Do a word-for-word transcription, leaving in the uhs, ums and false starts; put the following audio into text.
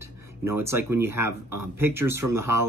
You know, it's like when you have um, pictures from the holidays.